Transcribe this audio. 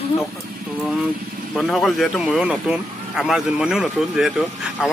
বন্ধুসকল, যিহেতু ময়ো নতুন, আমাৰ জোনমণিও নতুন, যিহেতু।